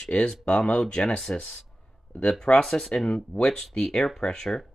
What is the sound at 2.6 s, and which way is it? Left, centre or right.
Speech, centre.